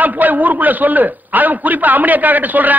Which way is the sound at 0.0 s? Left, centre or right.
Right.